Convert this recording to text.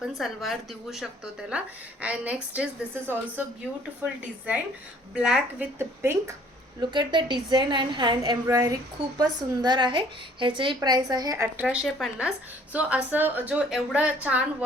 आपण सलवार देऊ शकतो त्याला. And next is, this is also beautiful design, black with pink. Look at the design and hand embroidery, खूपच सुंदर आहे. ह्याचीही प्राईस आहे 1850. सो असं जो एवढा छान.